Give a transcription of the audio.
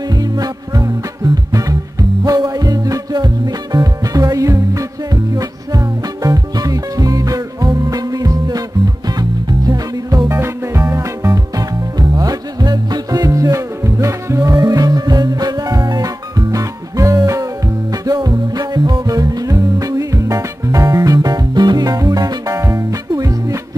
In my practice. How are you to judge me? Who are you to take your side? She cheated on me, mister. Tell me love and mad life. I just have to teach her not to always stand the line. Girl, don't cry over Louis. He wouldn't waste it.